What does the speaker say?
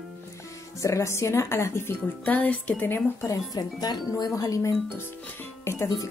Se relaciona a las dificultades que tenemos para enfrentar nuevos alimentos. Estas